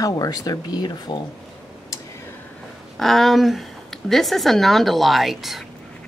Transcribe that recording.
Flowers, they're beautiful. This is a Nandalite.